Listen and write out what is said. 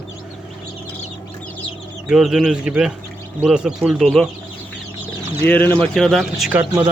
Gördüğünüz gibi burası full dolu. Diğerini makineden çıkartmadan.